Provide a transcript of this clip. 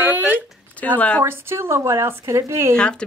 Tula. Of course, Tula. What else could it be? Have to